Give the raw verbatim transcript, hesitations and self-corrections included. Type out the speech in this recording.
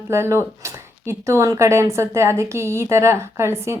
ಇತ್ತು ಒಂದು ಕಡೆ ಅನಿಸುತ್ತೆ, ಅದಕ್ಕೆ ಈ ಥರ ಕಳಿಸಿ.